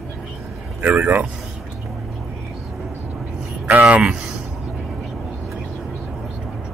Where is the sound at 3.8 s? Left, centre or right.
Centre.